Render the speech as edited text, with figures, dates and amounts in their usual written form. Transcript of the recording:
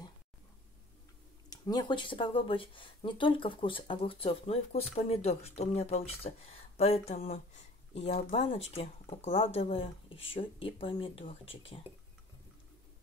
Мне хочется попробовать не только вкус огурцов, но и вкус помидор, что у меня получится. Поэтому я в баночке укладываю еще и помидорчики.